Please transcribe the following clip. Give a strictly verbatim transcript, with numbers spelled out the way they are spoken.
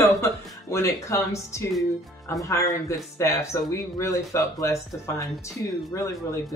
When it comes to um, hiring good staff. So we really felt blessed to find two really, really good.